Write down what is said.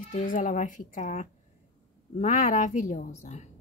Certeza ela vai ficar maravilhosa.